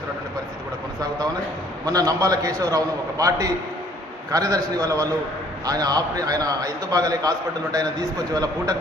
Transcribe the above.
పరిస్థితి కూడా కొనసాగుతూ ఉన్నది. మొన్న నంబాల కేశవరావును ఒక పార్టీ కార్యదర్శిని వల్ల వాళ్ళు ఆయన హెల్త్ బాగాలేక హాస్పిటల్ ఉంటే ఆయన తీసుకొచ్చి వాళ్ళ పూటకు.